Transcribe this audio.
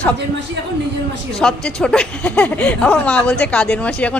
কাজের মাসি এখন নিজের মাসি। সবচেয়ে ছোট। আমার মা বলছে কাজের মাসি এখন।